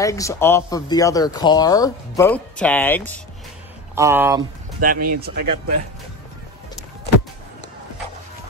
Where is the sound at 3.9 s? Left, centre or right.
Centre.